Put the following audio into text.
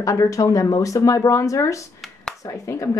Undertone than most of my bronzers. So I think I'm